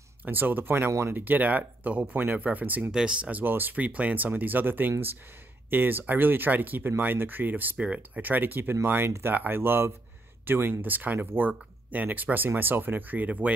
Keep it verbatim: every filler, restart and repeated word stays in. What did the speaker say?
And so the point I wanted to get at, the whole point of referencing this as well as Freeplay and some of these other things, is I really try to keep in mind the creative spirit. I try to keep in mind that I love doing this kind of work and expressing myself in a creative way.